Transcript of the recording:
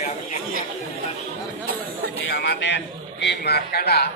যে আমাদের এই মার্কাটা।